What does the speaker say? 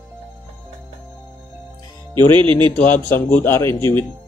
You really need to have some good RNG with